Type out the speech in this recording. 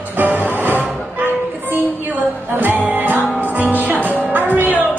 I could see you with a man of distinction, a real.